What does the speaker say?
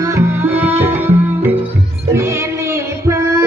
Semene.